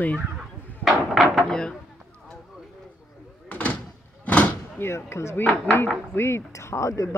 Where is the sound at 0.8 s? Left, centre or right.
Centre.